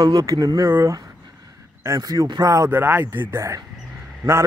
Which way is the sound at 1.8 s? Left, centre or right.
Right.